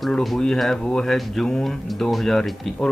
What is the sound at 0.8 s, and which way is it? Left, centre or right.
Speech, centre.